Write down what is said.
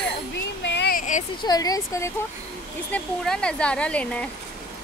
अभी मैं ऐसे चल रही हूँ, इसको देखो, इसने पूरा नज़ारा लेना है।